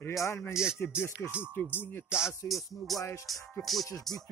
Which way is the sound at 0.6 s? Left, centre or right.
Centre.